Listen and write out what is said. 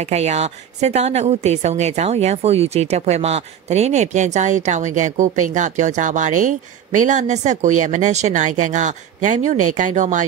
က်ခိုက်ရာ စစ်သား2ဦးသေဆုံးခဲ့ကြောင်း ရန်ဖို UG တပ်ဖွဲ့မှ သတင်းနဲ့ပြန်ကြားရေးတာဝန်ခံကိုပိန်ကပြောကြားပါတယ်။ မေလ29ရက်မနက်၈နာရီခန့်က မြိုင်မြို့နယ်ကိုင်းတော်မ